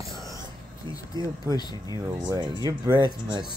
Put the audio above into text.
She's still pushing you away. Your breath must